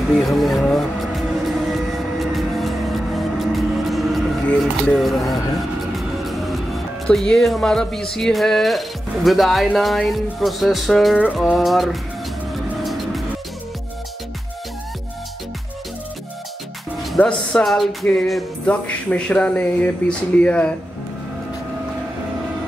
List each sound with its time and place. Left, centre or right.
0.1 s speech: centre
1.7 s music: centre
7.1 s speech: centre
12.8 s music: centre
17.0 s speech: centre